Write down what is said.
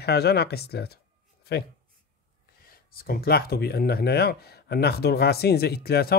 حاجة ناقص 3. صافي، خصكم تلاحظوا بان هنايا ناخذوا ال racine زائد 3.